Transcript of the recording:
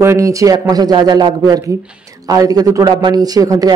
করে নিয়েছি, এক মাসে যা যা লাগবে আর কি। আর এদিকে দুটো ডাব্বা নিয়েছি, এখান থেকে।